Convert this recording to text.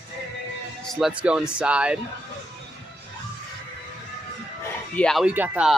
So let's go inside. Yeah, we got the